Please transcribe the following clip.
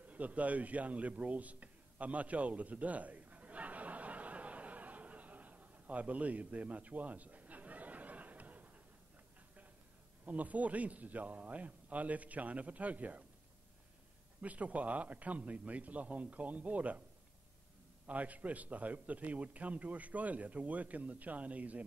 That those young liberals are much older today. I believe they're much wiser. On the 14th of July, I left China for Tokyo. Mr. Hua accompanied me to the Hong Kong border. I expressed the hope that he would come to Australia to work in the Chinese